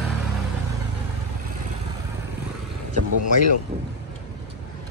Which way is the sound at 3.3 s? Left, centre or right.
Left.